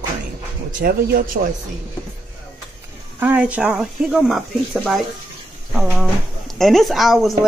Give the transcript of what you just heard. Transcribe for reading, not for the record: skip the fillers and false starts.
Cream, whichever your choice is. All right, y'all, here go my pizza bites. Hold on. And it's hours left.